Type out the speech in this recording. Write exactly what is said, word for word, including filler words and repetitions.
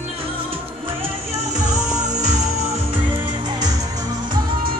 When you're almost there and